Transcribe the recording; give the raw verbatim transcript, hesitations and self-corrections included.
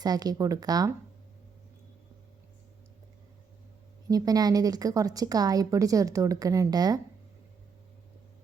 ആക്കി കൊടുക്കാം. ഇനിയിപ്പോൾ ഞാനിതിലേക്ക് കുറച്ച് കായപ്പൊടി ചേർത്ത് കൊടുക്കുന്നുണ്ട്.